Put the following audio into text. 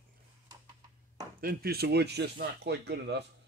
Thin piece of wood's just not quite good enough.